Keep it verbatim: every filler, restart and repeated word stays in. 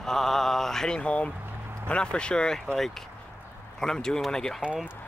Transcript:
Uh, heading home. I'm not for sure like what I'm doing when I get home.